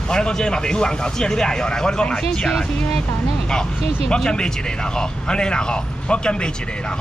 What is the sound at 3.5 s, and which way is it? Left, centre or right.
Speech, centre.